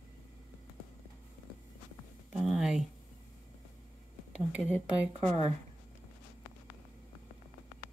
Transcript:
Bye. Don't get hit by a car.